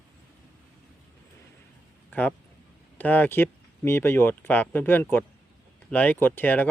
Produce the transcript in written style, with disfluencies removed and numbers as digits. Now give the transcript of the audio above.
ครับ ถ้าคลิปมีประโยชน์ฝากเพื่อนๆกด ไลค์กดแชร์แล้วก็